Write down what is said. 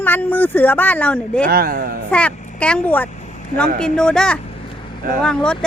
มันมือเสือบ้านเราเนี่ยเด้ แซ่บแกงบวช ลองกินดูเด้อ ระวังรถ